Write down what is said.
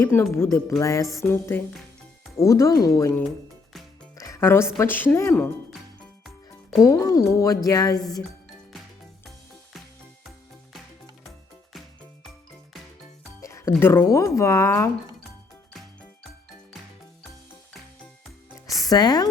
Потрібно буде плеснути у долоні. Розпочнемо. Колодязь. Дрова. Село.